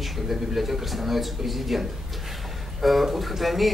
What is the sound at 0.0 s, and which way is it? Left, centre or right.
A man's voice, centre.